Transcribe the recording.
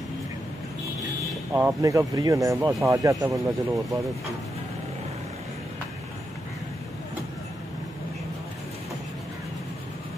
आपने कब फ्री होना है? बस आ जाता बंदा, चलो और बात होती है।